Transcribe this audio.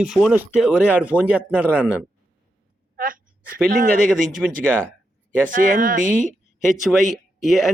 Phone వస్తే ఒరే ఆడు ఫోన్ చేస్తున్నాడు రా అన్నాను. స్పెల్లింగ్ అదే కదా ఇంచుమించుగా, SANDHYA.